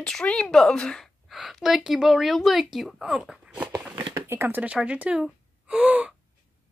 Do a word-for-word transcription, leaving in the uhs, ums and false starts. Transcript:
Dreamed of. Thank you, Mario. Thank you. Oh, it comes with a charger too.